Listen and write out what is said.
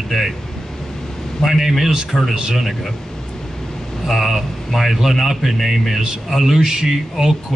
Today. My name is Curtis Zuniga. My Lenape name is Alushi Okwe.